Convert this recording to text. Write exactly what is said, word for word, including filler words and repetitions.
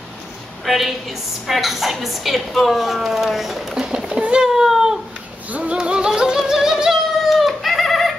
Ready? He's practicing the skateboard. No! Zoom, zoom, zoom, zoom, zoom, zoom, zoom, zoom.